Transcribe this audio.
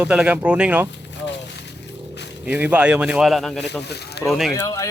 Ito talagang pruning, no? Oo. Yung iba ayaw maniwala ng ganitong pruning. Ayaw.